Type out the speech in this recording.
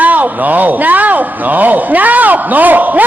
No. No. No. No. No. No.